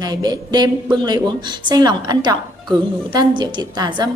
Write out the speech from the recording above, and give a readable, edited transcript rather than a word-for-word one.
Ngày đêm bưng lấy uống, sanh lòng ân trọng, cử ngũ tân rượu thịt tà dâm.